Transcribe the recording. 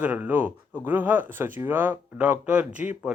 ಅದರಲ್ಲೂ ಗೃಹ ಸಚಿವ ಡಾಕ್ಟರ್ ಜಿ.